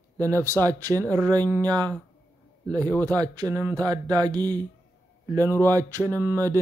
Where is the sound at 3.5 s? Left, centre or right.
Centre.